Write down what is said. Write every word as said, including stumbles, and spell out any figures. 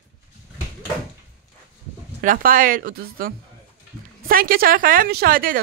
Rafael uduzdun. Sən keç arxaya, müşahidə elə.